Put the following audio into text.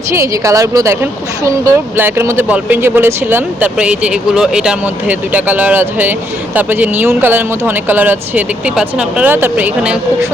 এই যে কালারগুলো দেখেন খুব সুন্দর, ব্ল্যাকের মধ্যে বল পেন যে বলেছিলাম। তারপরে এই যে এগুলো, এটার মধ্যে দুইটা কালার আছে। তারপরে যে নিয়ন কালারের মধ্যে অনেক কালার আছে, দেখতেই পাচ্ছেন আপনারা। তারপরে এখানে খুব